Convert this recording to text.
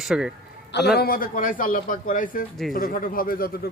দর্শকে। আল্লাহর রহমতে করাইছে, আল্লাহ পাক করাইছে। ছোটখাটো ভাবে যতটুকু।